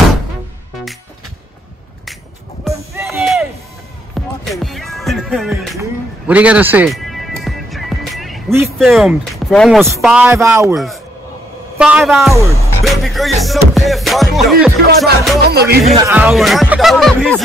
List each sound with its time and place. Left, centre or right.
2.6 s music: centre
9.8 s speech: centre
12.8 s music: centre
15.0 s music: right
16.1 s speech: centre